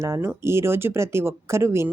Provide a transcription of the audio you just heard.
ఈరోజు ప్రతి ఒక్కరూ విని.